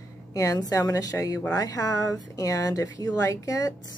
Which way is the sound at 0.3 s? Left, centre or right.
Left.